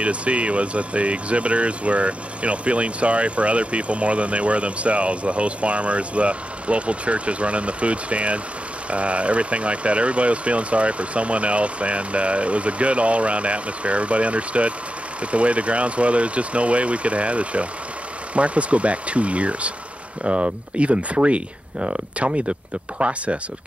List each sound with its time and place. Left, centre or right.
0.0 s speech: right